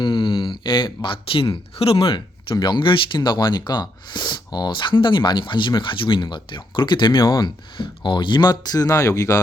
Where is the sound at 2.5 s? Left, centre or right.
Left.